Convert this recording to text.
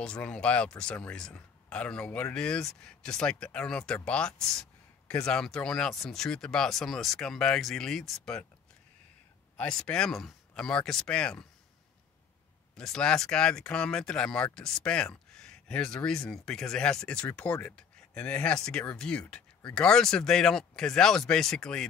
Run wild for some reason. I don't know what it is. Just like, I don't know if they're bots, because I'm throwing out some truth about some of the scumbags elites, but I spam them. I mark a spam. This last guy that commented, I marked it spam. And here's the reason, because it's reported and it has to get reviewed. Regardless if they don't, because that was basically